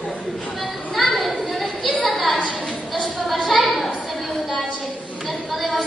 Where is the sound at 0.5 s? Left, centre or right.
Centre.